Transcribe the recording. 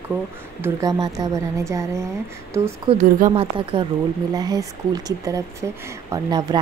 को दुर्गा माता बनाने जा रहे हैं, तो उसको दुर्गा माता का रोल मिला है स्कूल की तरफ से। और नवरात्र।